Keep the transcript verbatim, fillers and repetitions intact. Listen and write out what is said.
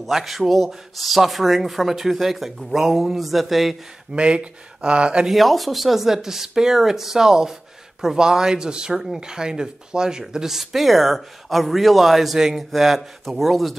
Intellectual suffering from a toothache, the groans that they make. Uh, and he also says that despair itself provides a certain kind of pleasure. The despair of realizing that the world is